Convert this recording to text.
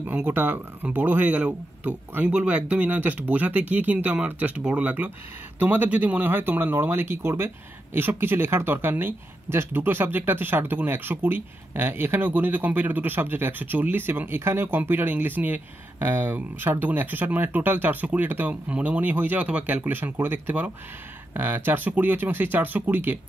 অঙ্কটা বড় হয়ে গেল, তো আমি বলবো একদমই না, জাস্ট বোঝাতে গিয়ে কিন্তু আমার জাস্ট বড় লাগলো। তোমাদের যদি মনে হয় তোমরা নর্মালি কী করবে, এসব কিছু লেখার দরকার নেই, জাস্ট দুটো সাবজেক্ট আছে 60 দুগুণে 120, এখানেও গণিত কম্পিউটার দুটো সাবজেক্ট 140, এবং এখানেও কম্পিউটার ইংলিশ নিয়ে 60 দুগুণে 160, মানে টোটাল 420। এটা তো মনে মনেই হয়ে যায়, অথবা ক্যালকুলেশন করে দেখতে পারো। 420 হচ্ছে, এবং সেই 420কে